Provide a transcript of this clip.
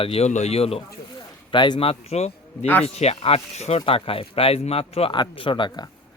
Yellow yellow. Price মাত্র দিয়ে দিচ্ছি 800 টাকায়। প্রাইস মাত্র 800 টাকা।